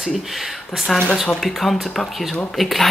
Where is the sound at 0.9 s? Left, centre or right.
Centre.